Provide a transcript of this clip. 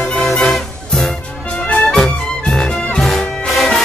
(no speech)